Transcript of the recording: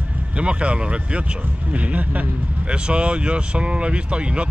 Y hemos quedado los 28. Eso yo solo lo he visto y no.